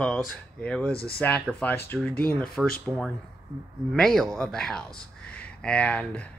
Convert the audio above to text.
It was a sacrifice to redeem the firstborn male of the house. And